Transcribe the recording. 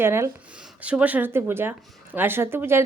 Channel. শুভ সরস্বতী পূজা। আর সরস্বতী পূজার।